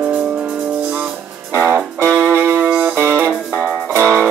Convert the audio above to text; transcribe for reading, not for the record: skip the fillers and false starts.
(no speech)